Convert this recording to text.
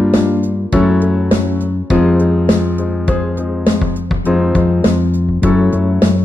(no speech)